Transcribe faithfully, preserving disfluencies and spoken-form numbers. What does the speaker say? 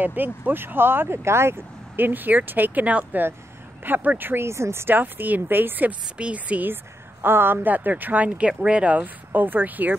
A big bush hog, a guy in here taking out the pepper trees and stuff, the invasive species um, that they're trying to get rid of over here.